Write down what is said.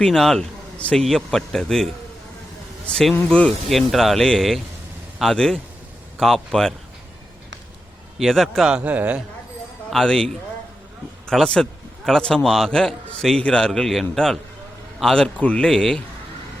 செம்பினால் செய்யப்பட்டது. செம்பு என்றாலே அது காப்பர். எதற்காக அதை கலசமாக செய்கிறார்கள் என்றால், அதற்குள்ளே.